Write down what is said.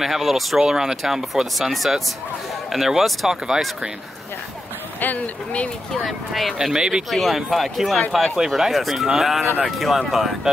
I have a little stroll around the town before the sun sets, and there was talk of ice cream. Yeah, and maybe key lime pie. And maybe key lime pie. Key lime pie flavored ice cream, huh? No, no, no, key lime pie.